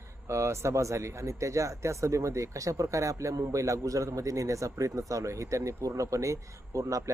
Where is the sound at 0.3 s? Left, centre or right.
Right.